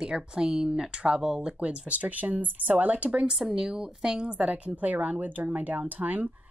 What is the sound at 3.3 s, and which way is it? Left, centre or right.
A woman's voice, centre.